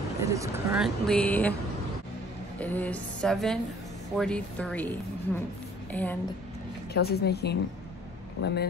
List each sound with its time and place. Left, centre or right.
0.2 s speech: centre
2.6 s speech: centre
6.9 s a woman's voice: left